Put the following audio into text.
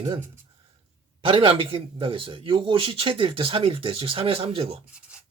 발음이 안 바뀐다고 했어요. 요것이 최대일 때 3일 때, 즉 3의 3제곱.